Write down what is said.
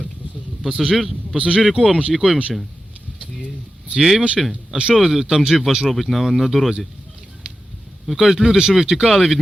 Пасажир? Пасажир якої машини? Цієї машини? А що ви там джип ваш робить на дорозі? Ну, кажуть люди, що ви втікали від.